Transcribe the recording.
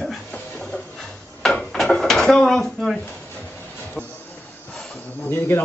Come on, sorry. You need to get.